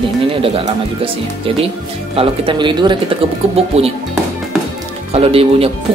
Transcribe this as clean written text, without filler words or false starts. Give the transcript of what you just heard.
Ini udah agak lama juga sih ya. Jadi kalau kita milih durian kita kebuk-kebuk bunyi. Kalau dia bunyi puk.